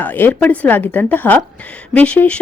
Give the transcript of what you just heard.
ಏರ್ಪಡಿಸಲಾಗಿದ್ದಂತಹ ವಿಶೇಷ.